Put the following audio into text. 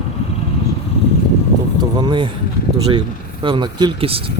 Тобто вони дуже їх певна кількість.